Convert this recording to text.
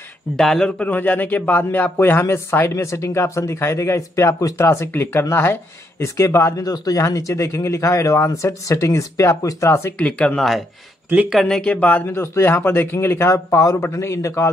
Dialer open हो जाने के बाद में आपको यहाँ में साइड में सेटिंग का ऑप्शन दिखाई देगा, इस पर आपको इस तरह से क्लिक करना है। इसके बाद में दोस्तों यहाँ नीचे देखेंगे लिखा है एडवांस्ड सेटिंग, इस पर आपको इस तरह से क्लिक करना है। क्लिक करने के बाद में दोस्तों यहाँ पर देखेंगे लिखा है power button and call.